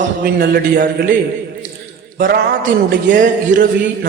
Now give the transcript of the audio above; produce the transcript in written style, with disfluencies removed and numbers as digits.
அல்லாஹ்வின் நல்லடியார்களே, பராத்தினுடைய இரவை.